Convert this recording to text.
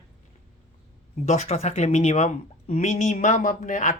10টা থাকলে মিনিমাম আপনি 8।